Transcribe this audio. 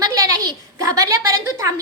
डगमगल्या नाही, घाबरल्या परंतु थांबल्या.